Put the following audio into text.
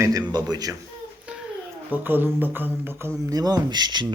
Babacığım. Bakalım bakalım bakalım ne varmış içinde.